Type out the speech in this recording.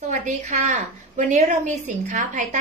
สวัสดีค่ะ วันนี้เรามีสินค้าภายใต้